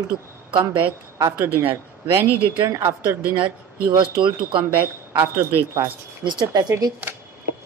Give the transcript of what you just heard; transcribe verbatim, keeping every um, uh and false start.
To come back after dinner. When he returned after dinner, he was told to come back after breakfast. Mister Pathetic.